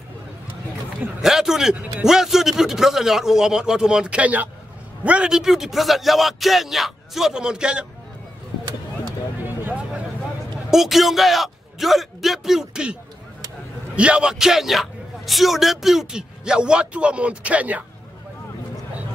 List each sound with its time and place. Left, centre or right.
1.2 s a man's voice: centre
9.4 s vehicle: right
10.7 s a man's voice: centre
13.9 s a man's voice: centre